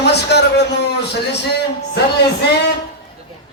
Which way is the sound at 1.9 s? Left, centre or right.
Left.